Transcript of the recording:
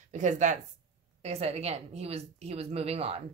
Because that's, like I said, again, he was moving on.